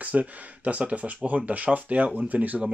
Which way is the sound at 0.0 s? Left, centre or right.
Right.